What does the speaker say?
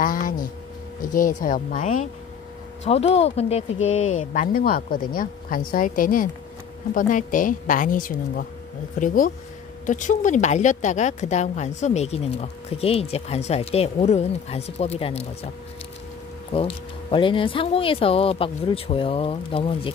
많이. 이게 저희 엄마의, 저도 근데 그게 맞는 것 같거든요. 관수할 때는 한번 할 때 많이 주는 거, 그리고 또 충분히 말렸다가 그 다음 관수 먹이는 거, 그게 이제 관수할 때 옳은 관수법이라는 거죠. 그리고 원래는 상공에서 막 물을 줘요. 너무 이제.